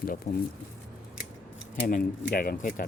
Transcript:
เดี๋ยวผม ให้มันใหญ่ก่อนค่อยตัด